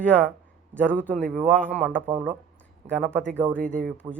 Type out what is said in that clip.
జరుగుతుంది వివాహ మండపంలో గణపతి గౌరీదేవి పూజ.